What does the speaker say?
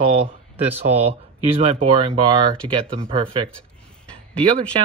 Hole, this hole, use my boring bar to get them perfect. The other challenge.